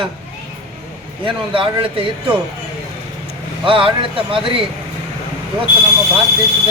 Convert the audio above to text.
ಏನು ಒಂದು ಆಡಳಿತ ಇತ್ತು, ಆ ಆಡಳಿತ ಮಾದರಿ ಇವತ್ತು ನಮ್ಮ ಭಾರತ ದೇಶದಲ್ಲಿ.